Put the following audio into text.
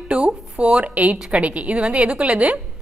248 கிடைக்கும். இது வந்து எதுக்குள்ளது?